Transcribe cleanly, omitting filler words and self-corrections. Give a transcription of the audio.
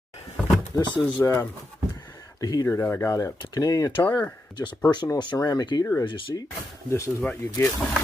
This is the heater that I got at Canadian Tire. Just a personal ceramic heater, as you see. This is what you get.